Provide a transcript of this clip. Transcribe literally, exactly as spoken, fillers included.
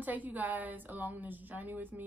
Take you guys along this journey with me.